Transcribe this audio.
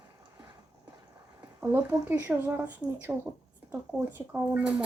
Але поки що зараз нічого такого цікавого немає.